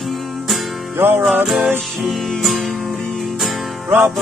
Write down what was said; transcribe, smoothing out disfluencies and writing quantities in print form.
Yaorada shimli rāpam.